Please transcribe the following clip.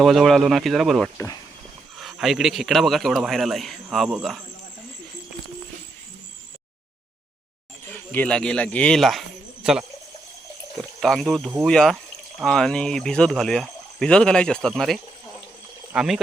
जवळजवळ आलो ना की जरा बरं वाटतं. हा इकडे खेकडा बघा केवढा बाहेर आलाय. हा बघा, गेला गेला गेला. चला तर तांदूळ धुवूया आणि भिजत घालूया. भिजत घालायचे असतात ना रे? आम्ही.